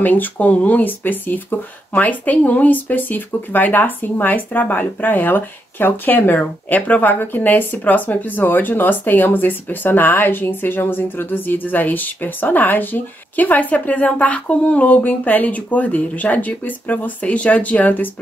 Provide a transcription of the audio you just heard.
Com um em específico, mas tem um em específico que vai dar, assim, mais trabalho para ela, que é o Cameron. É provável que nesse próximo episódio nós tenhamos esse personagem, sejamos introduzidos a este personagem, que vai se apresentar como um lobo em pele de cordeiro. Já digo isso pra vocês, já adianto isso.